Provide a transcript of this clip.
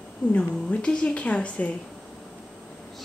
No, what does your cow say?